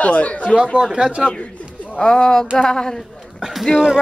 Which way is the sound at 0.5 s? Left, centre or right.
Right.